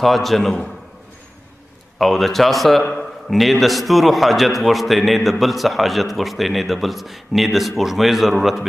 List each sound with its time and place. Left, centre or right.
0.0 s a man's voice: centre
2.0 s a man's voice: centre
2.8 s speech: centre
3.3 s a man's voice: centre